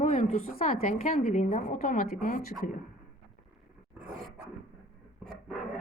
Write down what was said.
Oyuntusu zaten kendiliğinden otomatikman çıkıyor.